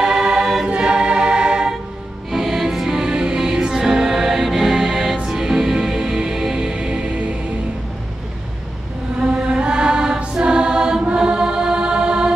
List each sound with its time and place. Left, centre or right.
0.0 s music: centre
0.7 s choir: centre
2.3 s music: centre
9.2 s music: centre